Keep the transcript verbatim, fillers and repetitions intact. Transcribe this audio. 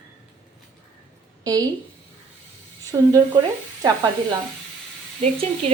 এই সুন্দর করে চাপা দিলাম। দেখছেন কি?